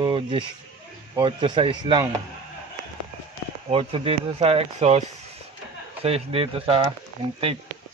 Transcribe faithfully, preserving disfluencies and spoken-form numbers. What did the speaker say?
eight six lang. eight dito sa exhaust, six dito sa intake.